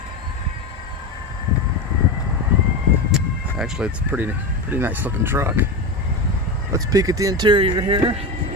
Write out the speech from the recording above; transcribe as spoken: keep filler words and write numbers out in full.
Actually, it's a pretty, pretty nice looking truck. Let's peek at the interior here.